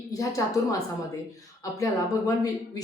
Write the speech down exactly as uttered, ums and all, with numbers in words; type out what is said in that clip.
ह्या चातुर्मासामध्ये आपल्याला भगवान वि.